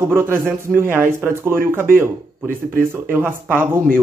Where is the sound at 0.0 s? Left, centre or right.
Right.